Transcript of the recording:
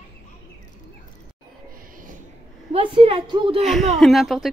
Voici la tour de la mort. N'importe.